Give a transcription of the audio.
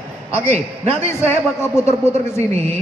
Oke, nanti saya bakal putar-putar ke sini.